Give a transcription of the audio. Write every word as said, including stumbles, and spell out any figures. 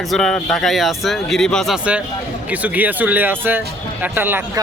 এক জোড়া ঢাকাই আছে, গিরিবাজ আছে, কিছু ঘিয়ে চুল্লি আছে, একটা লাক্কা।